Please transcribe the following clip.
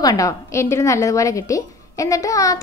കണ്ടോ, എൻഡിൽ നല്ലതുപോലെ കിട്ടി. എന്നിട്ട് ആ